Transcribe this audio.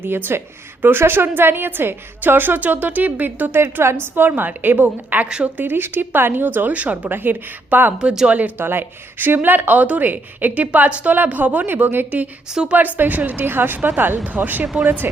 দিয়েছে। প্রশাসন জানিয়েছে, 614টি বিদ্যুতের ট্রান্সফরমার এবং 130টি পানীয় জল সরবরাহের পাম্প জলের তলায়। সিমলার অদূরে একটি পাঁচতলা ভবন এবং একটি সুপার স্পেশালিটি হাসপাতাল ধসে পড়েছে।